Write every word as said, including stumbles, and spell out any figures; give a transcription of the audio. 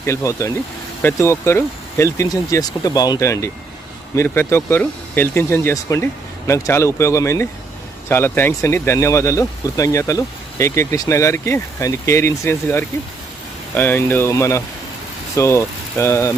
Help అవుతుందండి. ప్రతి ఒక్కరు హెల్త్ ఇన్సూరెన్స్ చేసుకుంటే బాగుంటుందండి. మీరు ప్రతి ఒక్కరు హెల్త్ ఇన్సూరెన్స్ చేసుకోండి. నాకు చాలా ఉపయోగమైంది. చాలా thanks అండి, ధన్యవాదాలు, కృతజ్ఞతలు ఏకే కృష్ణ గారికి and care insurance గారికి అండ్ మన సో.